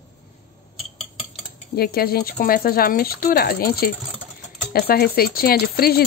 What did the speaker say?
E aqui a gente começa já a misturar. Gente, essa receitinha de frigideira.